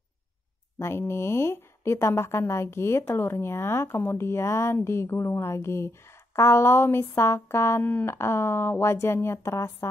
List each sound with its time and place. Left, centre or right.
0.7 s speech: left
7.8 s speech: left